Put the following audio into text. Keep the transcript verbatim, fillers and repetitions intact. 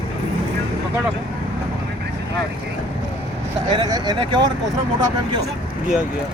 પકડ રાખો. એને એને કહો ને કોથળો મોટો આપે એમ કહો. ગયા ગયા.